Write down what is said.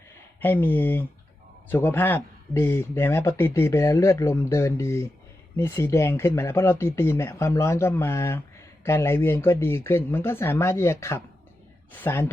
ให้มี สุขภาพดีเห็นไหมพอตีตีไปแล้วเลือดลมเดินดี นี่สีแดงขึ้นมาแล้วเพราะเราตีตีเนี่ยความร้อนก็มาการไหลเวียนก็ดีขึ้น มันก็สามารถที่จะขับ สาร